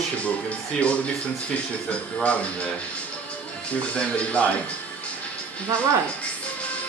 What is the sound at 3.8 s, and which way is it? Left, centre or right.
Speech, left.